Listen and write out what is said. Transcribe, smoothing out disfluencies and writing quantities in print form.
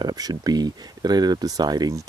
Should be, and I ended up deciding